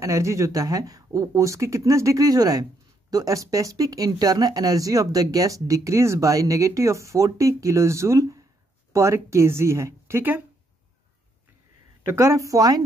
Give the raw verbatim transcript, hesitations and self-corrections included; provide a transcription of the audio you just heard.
Energy जो होता है वो उसकी कितने से डिक्रीज हो रहा है, तो specific internal energy of the gas decrease by negative of forty kilo joule per K G है, ठीक है। तो कह रहा है फाइंड।